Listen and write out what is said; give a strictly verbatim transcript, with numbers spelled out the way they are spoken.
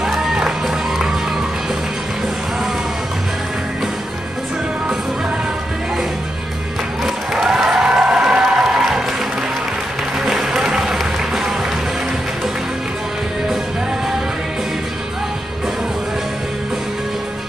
Put your arms around me.